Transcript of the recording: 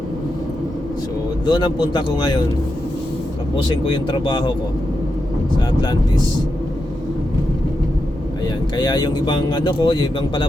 So doon ang punta ko ngayon. Tapusin ko yung trabaho ko sa Atlantis. Ayan, kaya yung ibang ano ko, yung ibang pala.